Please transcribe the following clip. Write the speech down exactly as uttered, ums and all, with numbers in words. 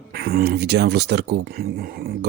Widziałem w lusterku.